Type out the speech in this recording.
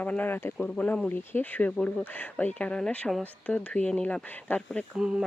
বান্না রাতে করবো না, মুড়ি খেয়ে শুয়ে পড়বো, ওই কারণে সমস্ত ধুয়ে নিলাম। তারপরে।